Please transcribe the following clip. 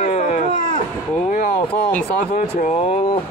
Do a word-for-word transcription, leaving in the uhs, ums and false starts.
不要放三分球。